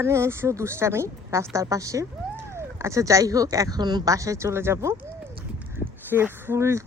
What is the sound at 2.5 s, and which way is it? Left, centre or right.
Speech, centre.